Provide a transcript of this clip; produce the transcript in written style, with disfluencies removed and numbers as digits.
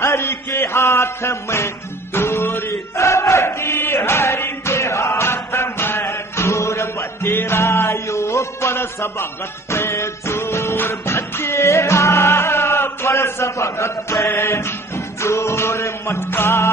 हरि के हाथ में डोर, सबकी हरि के हाथ में डोर। बतेरा यो परस भगत पे जोर, बतेरा परस भगत पे जोर। मटका।